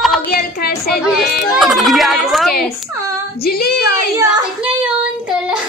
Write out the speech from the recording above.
Ogie Alcasid and Regine Velasquez. Jeline! Bakit ngayon ka lang?